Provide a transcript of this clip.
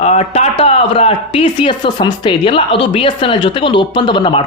ಟಾಟಾ ಅವರ TCS ಸಂಸ್ಥೆ ಇದೆಯಲ್ಲ, ಅದು BSNL ಜೊತೆಗೆ ಒಂದು ಒಪ್ಪಂದವನ್ನ.